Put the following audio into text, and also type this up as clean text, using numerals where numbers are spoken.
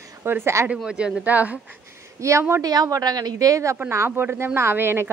ஒரு சேடு மோச்சி வந்துட்டா. எமௌண்ட்டு ஏன் போடுறாங்க? இதே இது அப்போ நான் போட்டிருந்தேன்னா அவன் எனக்கு.